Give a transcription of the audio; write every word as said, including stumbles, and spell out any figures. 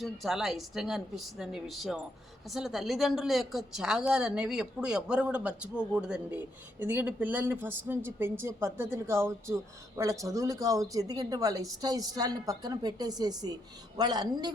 చాలా ఇష్టంగా అనిపిస్తుందండి ఈ విషయం. అసలు తల్లిదండ్రుల యొక్క త్యాగాలు అనేవి ఎప్పుడు ఎవ్వరు కూడా మర్చిపోకూడదండి. ఎందుకంటే పిల్లల్ని ఫస్ట్ నుంచి పెంచే పద్ధతులు కావచ్చు, వాళ్ళ చదువులు కావచ్చు, ఎందుకంటే వాళ్ళ ఇష్ట ఇష్టాలని పక్కన పెట్టేసేసి వాళ్ళ అన్ని.